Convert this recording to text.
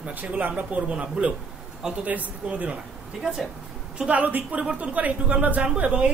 সেগুলো আমরা পড়বো না ভুলেও, অন্তত এসএসসি কোনোদিনও না, ঠিক আছে? শুধু আলো দিক পরিবর্তন করে এইটুকু আমরা জানবো। এবং এই